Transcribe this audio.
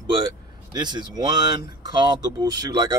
But this is one comfortable shoe. Like I